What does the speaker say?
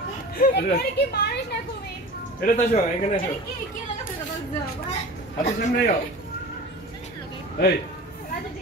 এটা কি মানুষ না কুমির? এটা তো আসো, এখানে আসো। কি কি লাগাতে? হাতের সামনে আও। এই।